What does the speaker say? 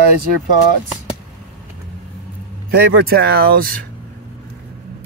Pods, paper towels.